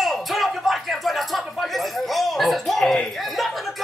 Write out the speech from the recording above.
Turn off your body cams right now. Turn off your body cams. This is wrong. This is wrong. Okay. Nothing to